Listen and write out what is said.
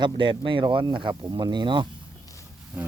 ครับแดดไม่ร้อนนะครับ ผมวันนี้เนาะ